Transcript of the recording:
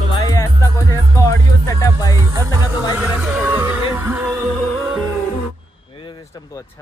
तो भाई ऐसा कुछ है इसका ऑडियो सेटअप भाई, बंद कर दो भाई जरा इसको थोड़ी देर के लिए। म्यूजिक सिस्टम तो अच्छा।